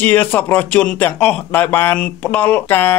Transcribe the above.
ជាសប្បុរសជនទាំងអស់ដែលបានផ្ដល់ការ